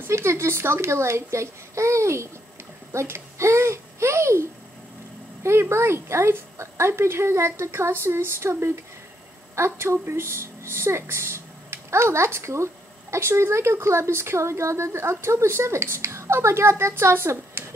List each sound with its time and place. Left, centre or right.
0.1 s speech: right
2.9 s babbling: right
5.4 s speech: right